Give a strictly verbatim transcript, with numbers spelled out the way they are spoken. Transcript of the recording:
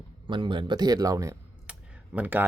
มันเหมือนประเทศเราเนี่ย มันกลาย